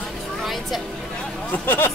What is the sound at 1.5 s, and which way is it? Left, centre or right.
Speech, left.